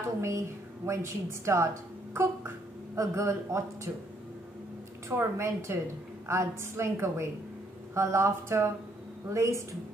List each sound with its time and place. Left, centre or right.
0.2 s a woman's voice: right
3.0 s a woman's voice: right
5.1 s a woman's voice: right